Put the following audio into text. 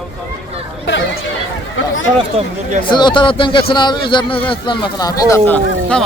Taraftan bulur gel. Siz o taraftan geçin abi, üzerine ıslanmasın abi. Bir dakika. Tamam.